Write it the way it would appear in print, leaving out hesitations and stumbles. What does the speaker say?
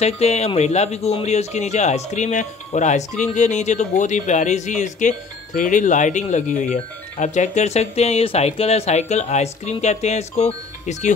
सकते हैं अम्ब्रेला भी घूम रही है, उसके नीचे आइसक्रीम है और आइसक्रीम के नीचे तो बहुत ही प्यारी सी इसके 3D lighting लगी हुई है। आप चेक कर सकते हैं ये साइकिल है, cycle ice cream कहते हैं इसको। इसकी।